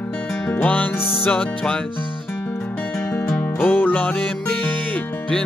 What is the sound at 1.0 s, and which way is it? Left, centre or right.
Music, left.